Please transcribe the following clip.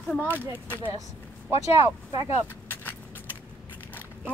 Some object for this. Watch out. Back up.